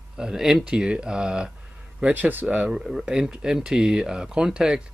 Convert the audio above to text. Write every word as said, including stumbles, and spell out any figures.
an empty uh, register, uh, empty uh, contact.